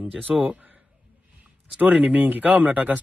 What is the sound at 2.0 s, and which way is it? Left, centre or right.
Speech, right.